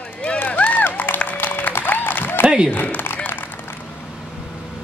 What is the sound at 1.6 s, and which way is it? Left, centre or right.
Applause, left.